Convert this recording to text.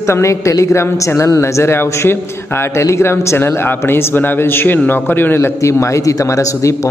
તમને એક Telegram channel નજરે આવશે. આ ટેલિગ્રામ ચેનલ આપણે જ બનાવેલ છે. નોકરીઓને લગતી માહિતી તમારા સુધી.